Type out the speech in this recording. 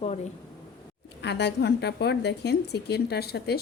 পরে। আধা ঘন্টা পর দেখেন চিকেনটার সাথে।